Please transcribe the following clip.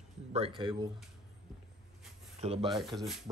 Brake cable to the back because it